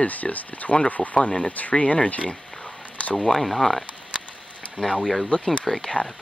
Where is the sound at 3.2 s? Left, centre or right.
Centre.